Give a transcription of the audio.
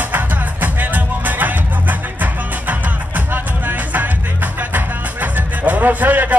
Cuando no se oye.